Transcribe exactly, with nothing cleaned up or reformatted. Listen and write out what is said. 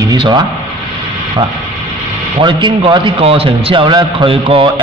Initial 啦。好啦，我哋經過一啲過程之後咧，佢個。